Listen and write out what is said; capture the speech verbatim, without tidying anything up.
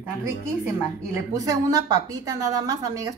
Están riquísimas. Y le puse una papita nada más, amigas.